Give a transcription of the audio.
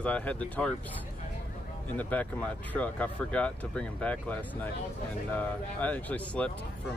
I had the tarps in the back of my truck. I forgot to bring them back last night, and I actually slept from